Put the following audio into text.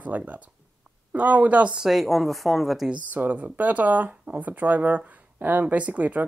Like that. Now it does say on the phone that is sort of a beta of a driver, and basically it